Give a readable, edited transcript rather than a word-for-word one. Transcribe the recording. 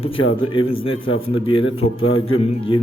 Bu kağıdı evinizin etrafında bir yere toprağa gömün.